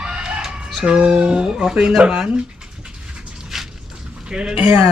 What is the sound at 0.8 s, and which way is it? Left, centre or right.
Speech, right.